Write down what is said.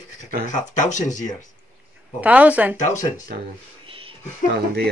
Have thousands years. Oh, Thousand. Thousands. Thousand. Thousand.